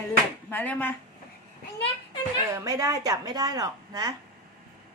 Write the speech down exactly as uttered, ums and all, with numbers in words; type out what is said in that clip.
เลื่อนมาเร็วมา เออไม่ได้จับไม่ได้หรอกนะ